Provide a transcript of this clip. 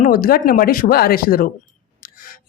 ಉದ್ಘಾಟನೆ ಮಾಡಿ ಶುಭ ಹಾರೈಸಿದರು.